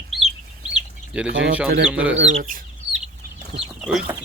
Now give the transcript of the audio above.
Geleceğin Kanat şampiyonları. telekleri, evet. Öy.